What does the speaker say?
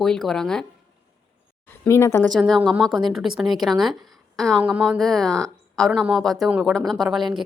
கோயிலுக்கு வராங்க. மீனா தங்கச்சி வந்து அவங்க அம்மாவுக்கு வந்து இன்ட்ரடியூஸ் பண்ணி வைக்கிறாங்க. அவங்க அம்மா வந்து அருண் அம்மாவை பார்த்து உங்களுக்கு உடம்பெல்லாம் பரவாயில்லையான்னு.